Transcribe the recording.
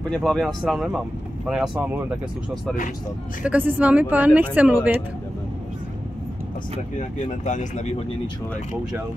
Úplně v hlavě nasráno nemám. Pane, já s vámi mluvím, tak je slušnost tady zůstat. Tak asi s vámi pán nechce mluvit. Asi taky nějaký mentálně znevýhodněný člověk, bohužel.